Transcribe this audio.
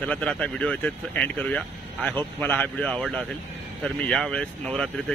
चला तर आता व्हिडिओ इथेच एंड करूया. I hope तुम्हाला हा व्हिडिओ आवडला असेल. तर मी यावेळेस नवरात्रीचे.